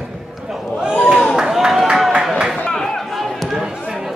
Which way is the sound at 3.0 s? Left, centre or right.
Centre.